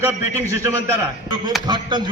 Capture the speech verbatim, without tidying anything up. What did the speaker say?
Beating system ಅಂತಾರ. ಫಟ್.